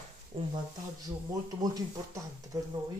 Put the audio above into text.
Un vantaggio molto molto importante per noi.